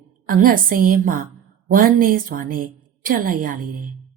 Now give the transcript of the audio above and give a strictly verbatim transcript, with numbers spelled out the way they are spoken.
အငတ်စင်ရင်မှဝမ်းနည်းစွာနဲ့ဖြတ်လိုက်ရလေတယ်။